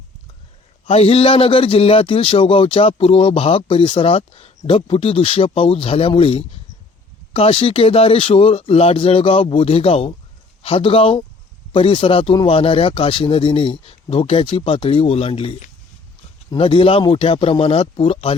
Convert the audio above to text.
अहिल्यानगर जिल्ह्यातील शेवगावच्या पूर्व भाग परिसरात ढगफुटी दृश्य पाऊस झाल्यामुळे काशी केदारेश्वर, लाडजळगाव, बोधेगाव, हदगाव परिसरातून वाहणाऱ्या काशी नदीने धोक्याची पातळी ओलांडली. नदीला मोठ्या प्रमाणात पूर आले.